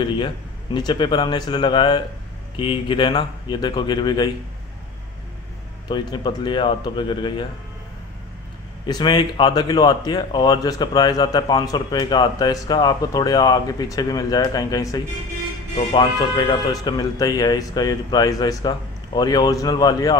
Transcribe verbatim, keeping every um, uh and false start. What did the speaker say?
रही है। नीचे पेपर हमने इसलिए लगाया है कि गिरे ना, ये देखो गिर भी गई, तो इतनी पतली है, हाथों पे गिर गई है। इसमें एक आधा किलो आती है और जो इसका प्राइस आता है पाँच सौ रुपये का आता है इसका। आपको थोड़े आगे पीछे भी मिल जाएगा कहीं कहीं से ही, तो पाँच सौ रुपये का तो इसका मिलता ही है इसका, ये जो प्राइस है इसका। और ये ओरिजिनल वाली है।